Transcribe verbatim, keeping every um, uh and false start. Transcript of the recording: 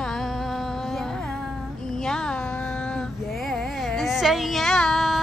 Yeah. Yeah. Yeah. Say yeah.